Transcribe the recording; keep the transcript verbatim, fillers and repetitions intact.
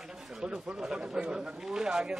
पूरे आगे।